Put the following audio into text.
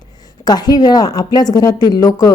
काही वेळा आपल्याच घरातील लोक.